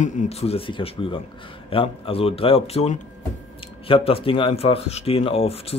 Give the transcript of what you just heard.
Ein zusätzlicher Spülgang. Ja, also drei Optionen. Ich habe das Ding einfach stehen auf